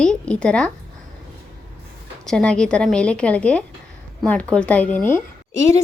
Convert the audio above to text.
ಈ ಥರ ಚೆನ್ನಾಗಿ ಈ ಥರ ಮೇಲೆ ಕೆಳಗೆ ಮಾಡ್ಕೊಳ್ತಾ ಇದ್ದೀನಿ. ಈ.